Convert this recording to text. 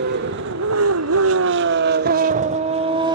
(no speech)